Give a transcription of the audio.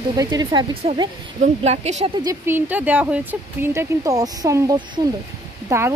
Dubai cherry fabrics হবে এবং ব্ল্যাকের সাথে যে প্রিন্টটা দেওয়া হয়েছে, প্রিন্টটা কিন্তু অসম্ভব সুন্দর, দারুণ।